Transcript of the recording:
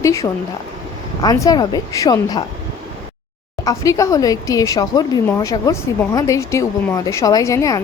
D সন্ধ্যা। Answer হবে সন্ধ্যা। Africa হলো একটি এ শহর, বি মহাসাগর, সি মহাদেশ, ডি উপমহাদেশ। সবাই জানি।